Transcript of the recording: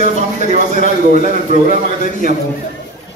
La familia que va a hacer algo, ¿verdad? En el programa que teníamos.